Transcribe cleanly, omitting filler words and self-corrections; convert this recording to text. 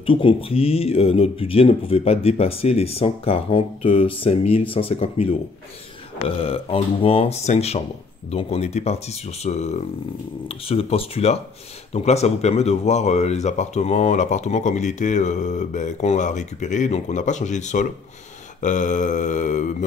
Tout compris, notre budget ne pouvait pas dépasser les 145 000, 150 000 euros en louant 5 chambres. Donc on était parti sur ce postulat. Donc là, ça vous permet de voir les appartements, l'appartement comme il était, qu'on l'a récupéré. Donc on n'a pas changé le sol. Mais